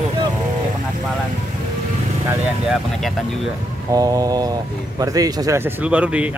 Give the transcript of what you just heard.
Dia pengaspalan. Kalian dia pengecatan juga. Oh, berarti sosialisasi dulu baru di.